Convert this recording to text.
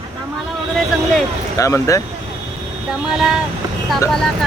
दमाला वगैरे चांगले आहेत. काय म्हणताय? दमाला, तापाला.